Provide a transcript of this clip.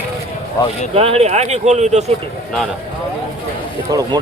ભાવ છે. ગાંહડી આખી ખોલવી તો છૂટી. ના ના, એ થોડુંક.